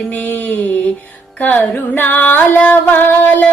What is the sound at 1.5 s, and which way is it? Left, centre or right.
Female singing, left.